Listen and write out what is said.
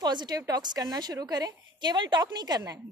Positive talks करना शुरू करें। केवल टॉक नहीं करना है।